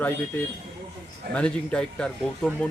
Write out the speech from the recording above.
প্রাইভেটের managing director Gautam.